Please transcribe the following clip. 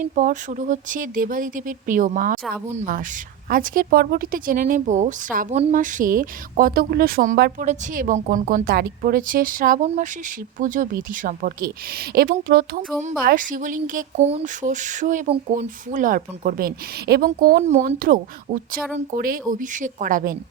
পর শুরু হচ্ছে দেবাদিদেবের প্রিয় মাস শ্রাবণ মাস। আজকের পর্বটিতে জেনে নেব শ্রাবণ মাসে কতগুলো সোমবার পড়েছে এবং কোন কোন তারিখ পড়েছে, শ্রাবণ মাসের শিব পুজো বিধি সম্পর্কে এবং প্রথম সোমবার শিবলিঙ্গে কোন শস্য এবং কোন ফুল অর্পণ করবেন এবং কোন মন্ত্র উচ্চারণ করে অভিষেক করাবেন।